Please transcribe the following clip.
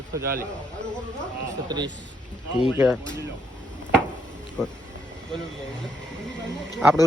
140, 130. ઠીક હે. આપણું.